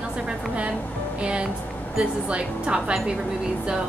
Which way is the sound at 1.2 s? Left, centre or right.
Right.